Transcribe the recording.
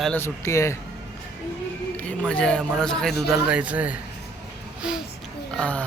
शाळेला सुट्टी आहे, ही मजा आहे. मला सकाळी दुधाला जायचं आहे.